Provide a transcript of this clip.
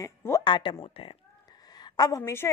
वो एटम होता है। अब हमेशा।